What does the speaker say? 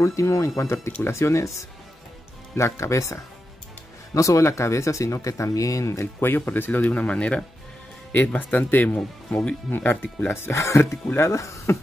Por último, en cuanto a articulaciones, la cabeza. No solo la cabeza, sino que también el cuello, por decirlo de una manera, es bastante articulado.